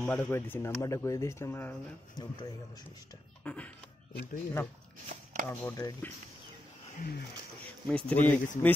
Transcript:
নাম্বারটা করে দিছি, নাম্বারটা করে দিস না। উল্টো হয়ে গেল সুইচটা। উল্টো হয়ে না, আমার বোর্ড রেডি। মিস্ত্রি।